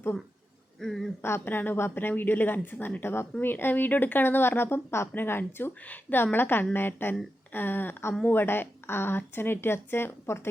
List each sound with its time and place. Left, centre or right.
0.8 s speech: centre
1.2 s speech: left